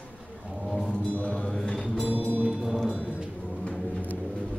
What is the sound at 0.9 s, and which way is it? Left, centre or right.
Music, left.